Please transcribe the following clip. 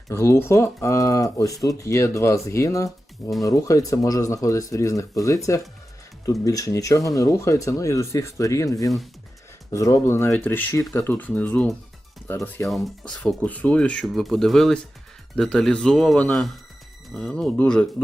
Глухо, а ось тут є два згина, воно рухається, може знаходитися в різних позиціях. Тут більше нічого не рухається. Ну і з усіх сторін він зроблений, навіть решітка тут внизу. Зараз я вам сфокусую, щоб ви подивились. Деталізована. Ну, дуже,